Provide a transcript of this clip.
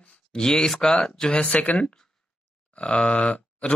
ये इसका जो है सेकंड।